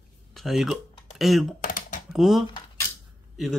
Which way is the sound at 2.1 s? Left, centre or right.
Centre.